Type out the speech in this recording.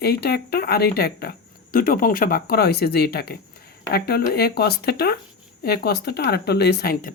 এইটা একটা আর এইটা একটা, দুটো অংশে ভাগ করা হয়েছে যে এটাকে একটা হলো এ cos theta, এ কস থেটা, আর একটা হলো এ সাইন থেটা।